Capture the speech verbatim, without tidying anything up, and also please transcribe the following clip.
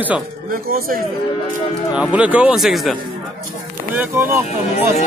Сом. Бул эки он сегизден. Бул экөө он сегизден. Бул эки он алтыдан.